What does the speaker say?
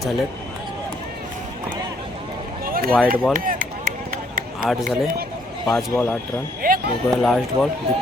झालेत. Wide ball, 8 झाले. 5 ball 8 run. बघूया लास्ट बॉल.